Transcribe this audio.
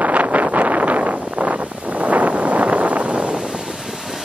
(no speech)